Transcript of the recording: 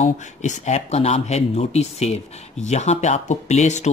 इस ऐप का नाम है नोटिसेव। यहाँ पे आपको प्ले स्टोर।